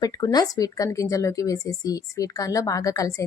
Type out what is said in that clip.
పెట్టుకున్న sweet corn గింజల్లోకి వేసేసి sweet కార్న్లో బాగా కలిసే.